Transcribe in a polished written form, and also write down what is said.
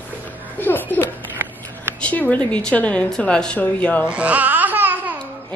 She really be chilling until I show y'all her.